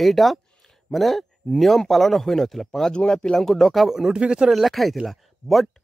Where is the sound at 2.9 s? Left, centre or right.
Centre.